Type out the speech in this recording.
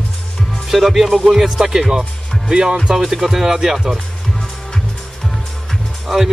Przerobiłem ogólnie z takiego. Wyjąłem cały tylko ten radiator. Ale